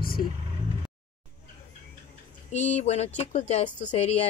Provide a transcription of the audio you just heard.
Sí. Y bueno, chicos, ya esto sería